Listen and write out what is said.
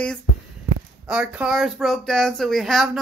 Our cars broke down, so we have no